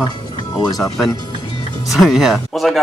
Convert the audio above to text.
Always have been. So yeah. What's up guys?